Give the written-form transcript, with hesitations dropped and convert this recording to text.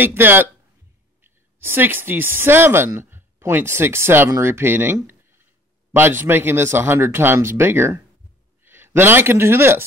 Make that 67.67 repeating by just making this 100 times bigger, then I can do this.